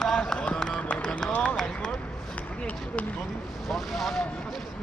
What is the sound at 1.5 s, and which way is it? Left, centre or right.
Speech, centre.